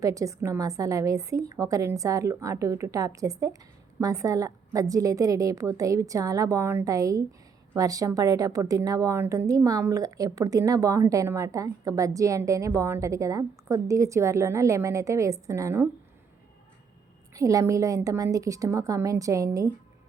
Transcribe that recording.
Prepare చేసుకున్న మసాలా వేసి ఒక 2 సార్లు అటు ఇటు టాప్ చేస్తే మసాలా బజ్జీలు అయితే రెడీ అయిపోతాయి. ఇవి చాలా బాగుంటాయి. వర్షం పడేటప్పుడు తిన్నా బాగుంటుంది, మామూలుగా ఎప్పుడు తిన్నా బాగుంటాయి అన్నమాట. ఇక బజ్జీ అంటేనే బాగుంటుంది కదా. కొద్దిగా చివరిలోన లెమన్ అయితే వేస్తున్నాను. ఇలా మీలో ఎంతమందికి ఇష్టమో కామెంట్ చేయండి.